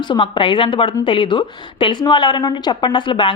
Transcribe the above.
So మాకు price ఎంత పడుతుందో తెలియదు. తెలిసిన వాళ్ళు ఎవరైనా ఉంటే చెప్పండి అసలు.